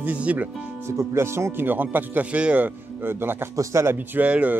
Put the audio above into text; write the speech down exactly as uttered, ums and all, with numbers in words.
Visible ces populations qui ne rentrent pas tout à fait dans la carte postale habituelle.